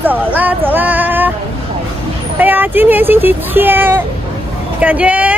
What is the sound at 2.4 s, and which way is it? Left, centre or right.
Speech, centre.